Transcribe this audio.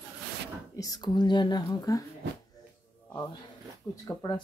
School जाना होगा और कुछ कपड़ा।